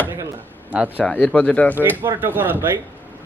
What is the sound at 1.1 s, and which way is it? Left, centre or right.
Speech, centre.